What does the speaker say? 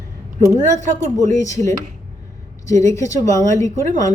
রবীন্দ্রনাথ ঠাকুর বলেইছিলেন যে রেখেছ বাঙালি করে।